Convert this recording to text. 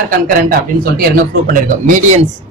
Concurrent அப்படின்னு சொல்லிட்டு ஏற்கனவே ப்ரூவ் பண்ணிருக்கோம். மீடியன்ஸ்.